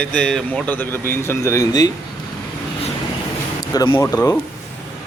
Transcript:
అయితే మోటార్ దగ్గర బిగించడం జరిగింది. ఇక్కడ మోటరు.